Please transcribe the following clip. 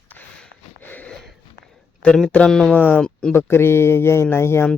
तर मित्रांनो, मग बकरी येईना ही.